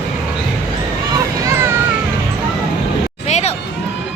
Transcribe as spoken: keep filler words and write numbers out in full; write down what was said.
Vedu.